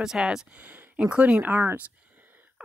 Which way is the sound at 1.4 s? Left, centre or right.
Right.